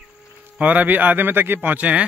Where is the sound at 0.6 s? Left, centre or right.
Right.